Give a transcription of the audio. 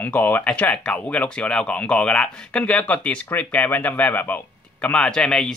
過，chapter 9嘅碌屎我都有講過㗎啦。根據一個 discrete 嘅 random variable，咁啊，即係咩意思？